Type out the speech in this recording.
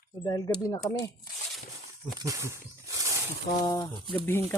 So dahil gabi na kami. Makagabihin kami.